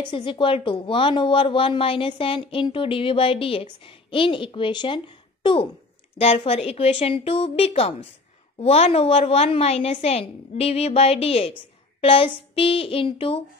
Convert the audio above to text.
Is equal to 1 over 1 minus n into dv by dx in equation 2. Therefore, equation 2 becomes 1 over 1 minus n dv by dx plus p into